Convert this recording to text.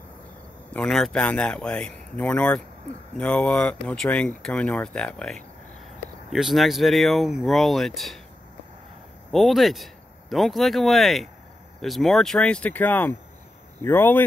No northbound that way. No north, no train coming north that way. Here's the next video. Roll it. Hold it. Don't click away. There's more trains to come. You're always